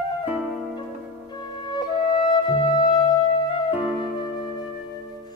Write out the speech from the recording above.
(no speech)